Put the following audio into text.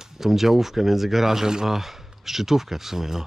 Tą działówkę między garażem a szczytówkę w sumie, no.